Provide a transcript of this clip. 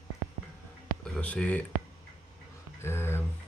As I say,